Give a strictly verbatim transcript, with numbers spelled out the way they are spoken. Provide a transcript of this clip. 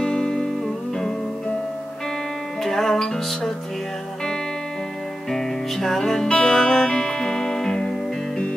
Dalam setiap jalan-jalanku.